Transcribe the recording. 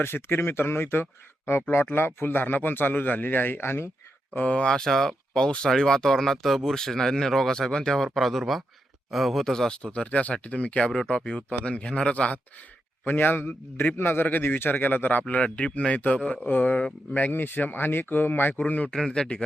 तर शेतकरी मित्रांनो, इथं प्लॉटला फुलधारणा पण चालू झालेली आहे आणि अशा पावसाळी वातावरणात बुरशीजन्य रोगाचा पण त्यावर प्रादुर्भाव होतच असतो. तर त्यासाठी तुम्ही कॅब्रिओ टॉप हे उत्पादन घेणारच आहात. पण या ड्रिपना जर कधी विचार केला तर आपल्याला ड्रिप नाही तर मॅग्नेशियम आणि एक मायक्रोन्युट्रिएंट त्या ठिकाणी.